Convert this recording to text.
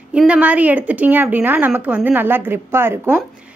இந்த மாதிரி எடுத்துட்டிங்க அப்படின்னா நமக்கு வந்து நல்லா க்ரிப்பாக இருக்கும்.